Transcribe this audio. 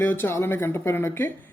వచ్చి అలానే గంట పైన నొక్కి.